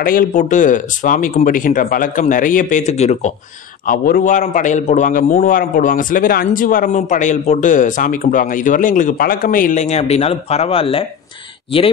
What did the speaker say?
படையல் போட்டு சுவாமி கும்பிடுகின்ற பழக்கம் நிறைய பேத்துக்கு இருக்கும். ஒரு வாரம் படையல் போடுவாங்க, 3 வாரம் போடுவாங்க, சில பேர் 5 வாரமும் படையல் போட்டு சாமி கும்பிடுவாங்க. இதுவரையிலும் எங்களுக்கு பழக்கமே இல்லைங்க அப்படின்னாலும் பரவாயில்ல.